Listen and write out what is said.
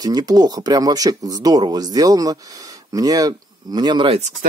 Неплохо, прям вообще здорово сделано. Мне нравится. Кстати,